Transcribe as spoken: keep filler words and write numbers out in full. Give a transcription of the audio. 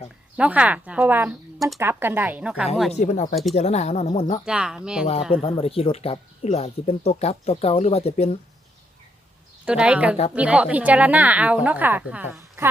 เนาะค่ะ เพราะว่ามันกลับกันได้เนาะค่ะม่วน เอฟซีเพิ่นเอาไปพิจารณาเอาเนาะน้ำมนต์เนาะ จ้าแม่น เพราะว่า จ้า เพิ่นฝันว่าได้ขี่รถกลับหรืออาจจะเป็นตัวกลับตัวเก่าหรือว่าจะเป็น ตัวใดก็วิเคราะห์พิจารณาเอาเนาะค่ะ ครับ ค่ะ ค่ะ